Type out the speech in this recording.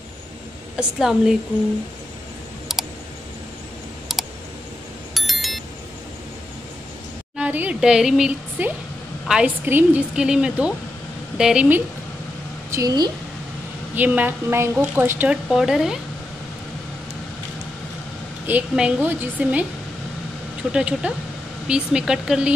अस्सलाम वालेकुम। बना रही है डेयरी मिल्क से आइसक्रीम, जिसके लिए मैं 2 डेयरी मिल्क, चीनी, ये mango custard powder है, एक मैंगो जिसे मैं छोटा छोटा पीस में कट कर ली।